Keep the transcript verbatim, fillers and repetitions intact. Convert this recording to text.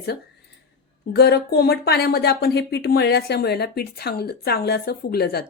गर कोमट पाण्यामध्ये आपण हे पीठ मळले असल्यामुळे ना पीठ चांगलं चांगलं असं फुगलं जातं.